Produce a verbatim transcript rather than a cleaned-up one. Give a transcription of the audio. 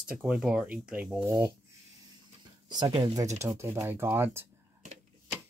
Stick label or ink label. Second vegetal tape I got.